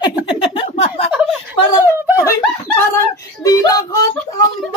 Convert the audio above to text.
Parang dinakot ang